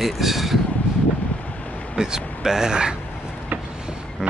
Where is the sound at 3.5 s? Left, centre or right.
Right.